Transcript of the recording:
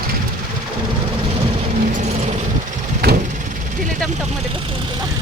दिले टमटममध्ये बसवून तुला.